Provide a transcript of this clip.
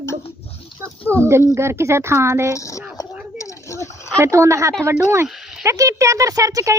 ڈنگر کسے تھاں دے۔ تے توں اوہدا ہتھ وڈھو اے؟ تے کیتیاں تیرے سر چ کئی۔